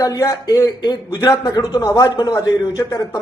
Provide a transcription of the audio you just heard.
ઇટાલિયા એ ગુજરાતના ખેડૂતોનો અવાજ બનવા જઈ રહ્યો છે ત્યારે.